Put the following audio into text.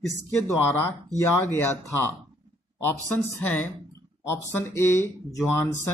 किसके द्वारा किया गया था? ऑप्शंस हैं option A Johanson.